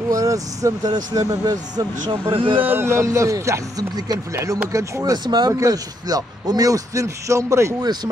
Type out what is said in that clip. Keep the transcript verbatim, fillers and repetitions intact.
وأنا الزمت، أنا سلامه فيها الزمت chambray. لا لا لا، فتح الزمت اللي كان في العلو ما كانش. خويا اسمع. ما كانش في السلا ومية وستين في ال chambray. خويا اسمع.